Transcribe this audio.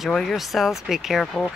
Enjoy yourselves. Be careful.